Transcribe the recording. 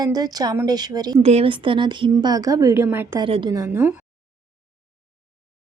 ಒಂದು ಚಾಮುಂಡೇಶ್ವರಿ ದೇವಸ್ಥಾನದ ಹಿಂಭಾಗ ವಿಡಿಯೋ ಮಾಡ್ತಾ ಇರೋದು ನಾನು.